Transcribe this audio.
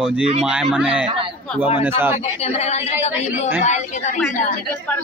जी माए मने हुआ मने सब।